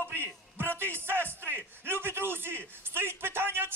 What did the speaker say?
Добрі, брати і сестри, любі друзі, стоїть питання.